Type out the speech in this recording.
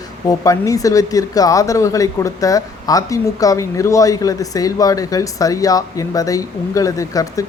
ஓ பன்னீர்செல்வத்திற்கு ஆதரவுகளை கொடுத்த அதிமுகவின் நிர்வாகிகளது செயல்பாடுகள் சரியா என்பதை உங்களது கருத்து.